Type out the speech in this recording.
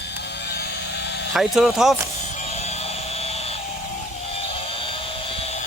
ไทรเซราทอปส์